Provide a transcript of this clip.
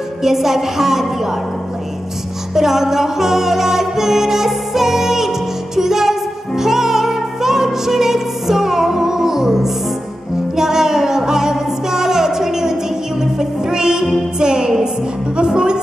Yes, I've had the odd complaint, but on the whole I've been a saint to those poor unfortunate souls. Now, Errol, I have a spell that will turn you into human for 3 days. But before the